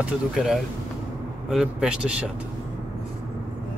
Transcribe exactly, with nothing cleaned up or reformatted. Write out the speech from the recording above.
Do caralho. Olha-me para esta chata.